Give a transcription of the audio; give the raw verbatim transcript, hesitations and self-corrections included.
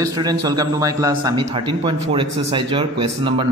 Students, welcome to my class. আমি thirteen point four এক্সাৰচাইজৰ question number.